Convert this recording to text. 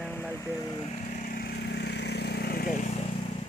Ng mulberry. Ayan, guys.